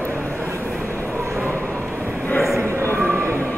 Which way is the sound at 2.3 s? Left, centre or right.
Centre.